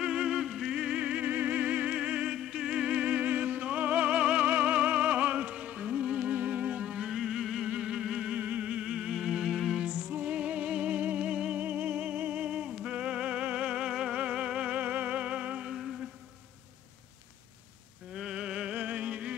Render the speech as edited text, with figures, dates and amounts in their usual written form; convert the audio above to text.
Vet det allt, o Gud så väl. Ej.